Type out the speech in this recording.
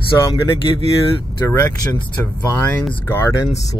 So I'm gonna give you directions to Vines Garden.